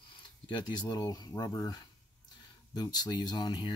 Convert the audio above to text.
You got these little rubber boot sleeves on here.